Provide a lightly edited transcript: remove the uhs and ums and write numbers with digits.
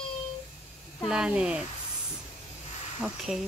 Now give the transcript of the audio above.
Planets. Okay.